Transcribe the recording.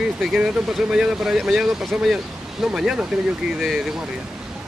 ¿Te quieres darte un paseo mañana para allá? Mañana no, pasado mañana. No, mañana tengo yo que ir de guardia.